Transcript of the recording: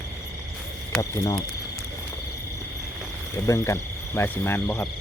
ครับพี่น้อง เดี๋ยวเบิ่งกันว่าสิมานบ่ครับ